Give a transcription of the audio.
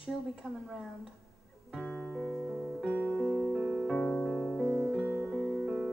She'll be comin' round.